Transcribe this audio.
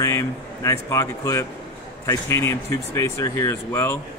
Frame, nice pocket clip, titanium tube spacer here as well.